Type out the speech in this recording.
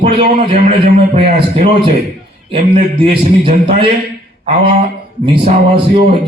ઉપર જવાનો જેમણે જેમણે પ્રયાસ કર્યો છે એમને દેશની જનતાએ આવા નિશાવાસીઓ.